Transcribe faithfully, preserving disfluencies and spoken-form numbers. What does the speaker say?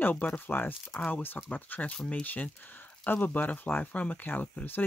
You know, butterflies, I always talk about the transformation of a butterfly from a caterpillar. So they